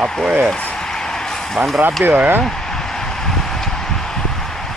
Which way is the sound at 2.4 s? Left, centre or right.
Centre.